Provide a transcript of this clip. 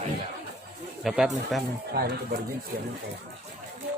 เดี๋ยวแป๊บนึงแป๊บนึง ใช่มันก็บริยินเสียงมันก็